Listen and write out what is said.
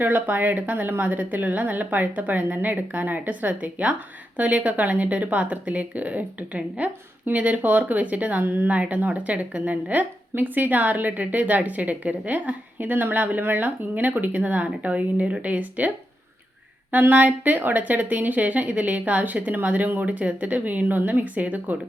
ഉള്ള പഴം എടുക്കാൻ നല്ല മധുരത്തിലുള്ള നല്ല പഴുത്ത പഴം തന്നെ എടുക്കാനായിട്ട് ശ്രദ്ധിക്കുക. തൊലിയൊക്കെ കളഞ്ഞിട്ട് ഒരു പാത്രത്തിലേക്ക് ഇട്ടിട്ടുണ്ട്. ഇനി ഇതൊരു ഫോർക്ക് വെച്ചിട്ട് നന്നായിട്ടൊന്ന് ഉടച്ചെടുക്കുന്നുണ്ട്. മിക്സി ജാറിലിട്ടിട്ട് ഇത് അടിച്ചെടുക്കരുത്. ഇത് നമ്മൾ അവലും വെള്ളം ഇങ്ങനെ കുടിക്കുന്നതാണ് കേട്ടോ ഇതിന്റെ ഒരു ടേസ്റ്റ്. നന്നായിട്ട് ഉടച്ചെടുത്തതിന് ശേഷം ഇതിലേക്ക് ആവശ്യത്തിന് മധുരം കൂടി ചേർത്തിട്ട് വീണ്ടും ഒന്ന് മിക്സ് ചെയ്ത് കൊടുക്കുക.